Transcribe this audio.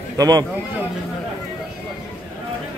Tamam.